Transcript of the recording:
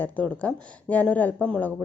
ചേർത്ത് കൊടുക്കാം. ഞാനൊരല്പം മുളക് പൊടി.